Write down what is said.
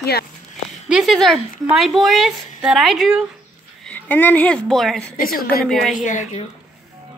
Yeah. This is my Boris that I drew, and then his Boris. This is gonna be right here.